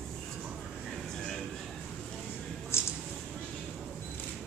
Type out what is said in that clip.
And